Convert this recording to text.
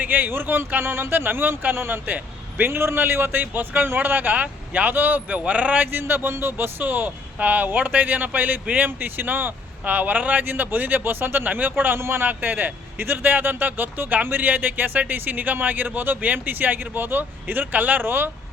ಇವ್ರಿಗೊಂದು ಕಾನೂನಂತೆ, ನಮಗೊಂದು ಕಾನೂನಂತೆ. ಬೆಂಗಳೂರಿನಲ್ಲಿ ಇವತ್ತು ಈ ಬಸ್ಗಳು ನೋಡಿದಾಗ ಯಾವುದೋ ಹೊರ ರಾಜ್ಯದಿಂದ ಬಂದು ಬಸ್ಸು ಓಡ್ತಾ ಇದೆಯೇನಪ್ಪ ಇಲ್ಲಿ, BMTCನೋ ಹೊರ ರಾಜ್ಯದಿಂದ ಬಂದಿದೆ ಬಸ್ ಅಂತ ನಮಗೆ ಕೂಡ ಅನುಮಾನ ಆಗ್ತಾ ಇದೆ. ಇದ್ರದ್ದೇ ಆದಂಥ ಗತ್ತು ಗಾಂಭೀರ್ಯ ಇದೆ. KSRTC ನಿಗಮ ಆಗಿರ್ಬೋದು, BMTC ಆಗಿರ್ಬೋದು, ಇದ್ರ ಕಲರು.